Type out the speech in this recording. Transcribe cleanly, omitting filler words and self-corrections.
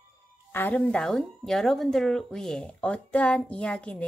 아름다운 여러분들을 위해 어떠한 이야기.